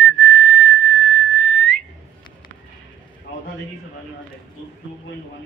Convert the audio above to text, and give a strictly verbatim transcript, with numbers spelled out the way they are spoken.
ଅଧା ଦେଖିକି ସେ two point one.